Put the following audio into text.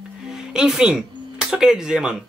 Enfim, só queria dizer, mano.